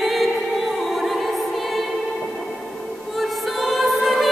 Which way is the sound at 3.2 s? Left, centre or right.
Centre.